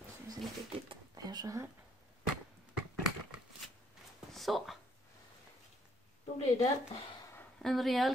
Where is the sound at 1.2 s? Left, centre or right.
Right.